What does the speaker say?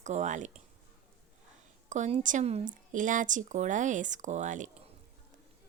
కొంచెం ఇలాచి కూడా వేసుకోవాలి.